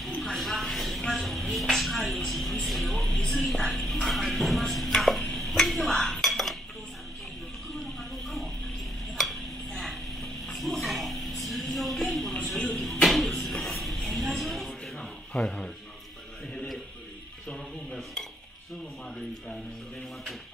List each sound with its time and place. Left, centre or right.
0.2 s a sound: centre
2.1 s speech: centre
3.4 s chopping: centre
7.8 s a sound: centre
15.3 s music: centre
17.5 s music: centre